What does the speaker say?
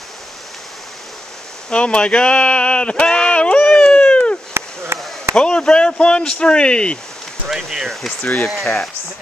Oh my God! Ah, woo! Polar Bear Plunge 3! Right here. History of caps.